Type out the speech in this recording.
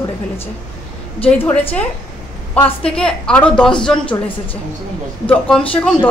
ধরে ফেলেছে। যেই ধরেছে পাশ থেকে আরও 10 জন চলে এসেছে, কমসে কম।